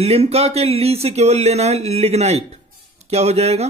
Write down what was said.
Limca के ली से केवल लेना है लिग्नाइट, क्या हो जाएगा?